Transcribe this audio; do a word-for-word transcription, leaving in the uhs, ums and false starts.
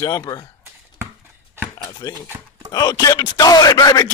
Jumper, I think. Oh, Kip stole it, baby.